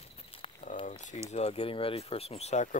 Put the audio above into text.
She's getting ready for some sacrifice.